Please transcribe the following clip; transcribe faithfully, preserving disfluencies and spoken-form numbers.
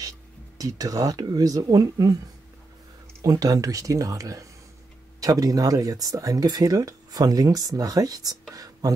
Die Drahtöse unten und dann durch die Nadel. Ich habe die Nadel jetzt eingefädelt, von links nach rechts. Man